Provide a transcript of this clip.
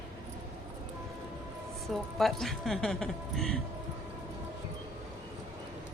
Super.